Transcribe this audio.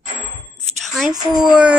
It's time for.